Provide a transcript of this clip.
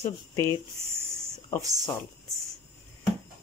Bit of salt.